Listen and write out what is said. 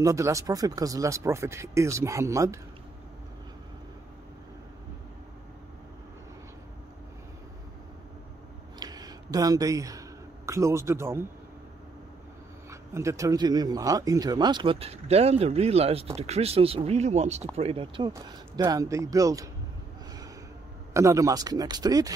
Not the last prophet, because the last prophet is Muhammad. Then they closed the dome and they turned it into a mosque, but then they realized that the Christians really want to pray there too. Then they built another mosque next to it.